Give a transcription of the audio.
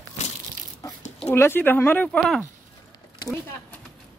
उलची तो हमारे ऊपर।